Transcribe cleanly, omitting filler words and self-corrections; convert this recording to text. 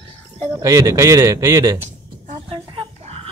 கையெடு கையெடு கையெடு. நான் பண்றேன்ப்பா.